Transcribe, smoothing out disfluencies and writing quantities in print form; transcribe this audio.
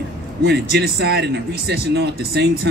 We're in a genocide and a recession all at the same time.